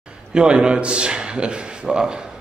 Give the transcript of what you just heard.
Yeah, you know, it's.